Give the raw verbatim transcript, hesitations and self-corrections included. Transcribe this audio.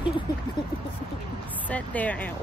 Sat there and